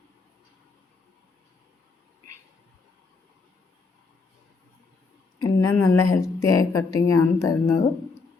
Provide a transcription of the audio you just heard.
എല്ലാം നല്ല ഹെൽത്തിയായ കട്ടിങ്ങാണ് തരുന്നത്.